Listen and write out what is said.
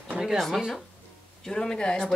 Me queda más, ¿no? Yo creo que me queda esto.